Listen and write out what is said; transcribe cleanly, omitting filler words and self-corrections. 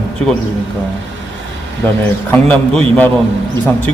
찍어주니까. 그 다음에 강남도 2만 원 이상.